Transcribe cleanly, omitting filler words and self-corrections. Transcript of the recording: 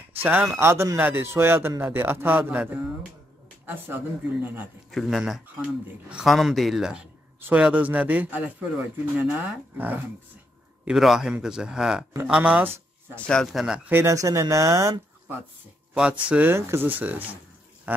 Sənin adın nədir, soyadın nədir, ata adı nədir? Əsl adım Gülnənədir. Gülnənə. Xanım deyirlər. Xanım deyirlər. Soyadınız nədir? Ələkbərova Gülnənə İbrahim qızı. İbrahim qızı, hə. Anaz Səltənə. Xeyrənsə nənən bacısı. Bacısının qızısınız.